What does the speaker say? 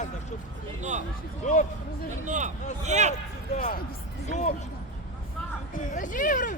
Смирнов! Зуб! Смирнов! Нет! Сюда! Зуб! Розігруй!